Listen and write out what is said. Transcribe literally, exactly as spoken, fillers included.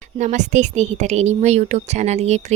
ನಮಸ್ತೆ ಸ್ನೇಹಿತರೆ, ನಿಮ್ಮ ಯೂಟ್ಯೂಬ್ ಚಾನಲ್ಗೆ.